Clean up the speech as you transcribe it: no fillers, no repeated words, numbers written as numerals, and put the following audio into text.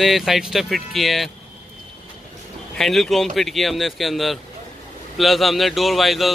Side step fit किए हैं, handle Chrome fit किए हमने इसके अंदर, प्लस हमने डोर वाइजर।